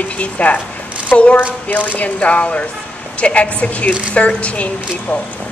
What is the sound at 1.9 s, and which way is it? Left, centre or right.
A woman's voice, left.